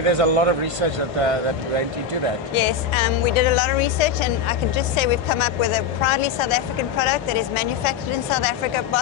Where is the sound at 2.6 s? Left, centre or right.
Left.